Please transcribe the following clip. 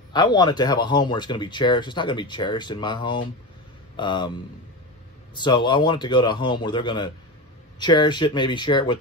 I want it to have a home where it's going to be cherished. It's not going to be cherished in my home. So I want it to go to a home where they're going to cherish it, maybe share it with